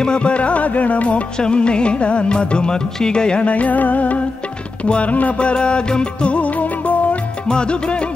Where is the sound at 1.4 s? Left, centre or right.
Left.